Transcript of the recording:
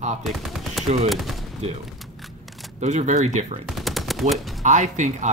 Optic should do. Those are very different. What I think